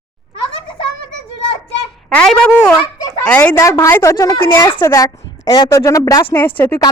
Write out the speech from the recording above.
এই বাবু, এই দেখ ভাই তোর জন্য কিনে এসছে, দেখ এই দেখ তোর জন্য ব্রাশ নিয়ে এসছে, তুই।